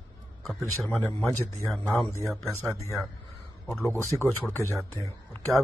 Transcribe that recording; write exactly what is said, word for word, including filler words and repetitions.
कपिल शर्मा ने मंच दिया, नाम दिया, पैसा दिया और लोग उसी को छोड़ के जाते हैं। और क्या।